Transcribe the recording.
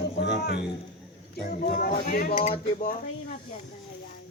ขออนุญาตไป ตั้งพักผ่อน เจบอเจบอ มาเปลี่ยนจักรยาน